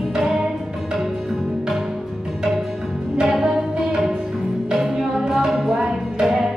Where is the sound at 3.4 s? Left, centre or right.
Centre.